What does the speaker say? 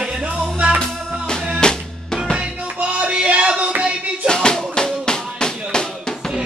An old man of iron, there ain't nobody ever made me toe the line. You love.